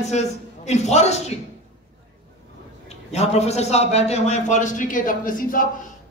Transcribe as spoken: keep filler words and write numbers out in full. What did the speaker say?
In forestry. यहां professor साहब बैठे हुए हैं फॉरेस्ट्री के, डॉक्टर नसीम साहब।